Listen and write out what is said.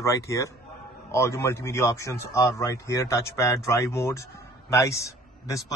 Right here. All your multimedia options are right here. Touchpad, drive modes, nice display.